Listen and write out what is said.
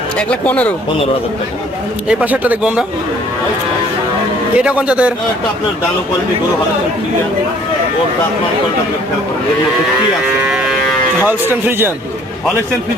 1,15,000। 15,000 টাকা। এই পাশেরটা দেখবো আমরা। এটা কোন জাতের? একটা আপনার ডানো কোয়ালিটি গরু, হলস্টেইন ফ্রিজিয়ান। ওর জাতমান কোয়ালিটি আপনি খেয়াল করেন, এর মধ্যে কি আছে? Holstein Friesian. Holstein.